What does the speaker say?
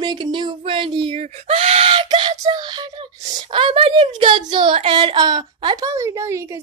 Make a new friend here. Ah, Godzilla! My name's Godzilla, and I probably know you because.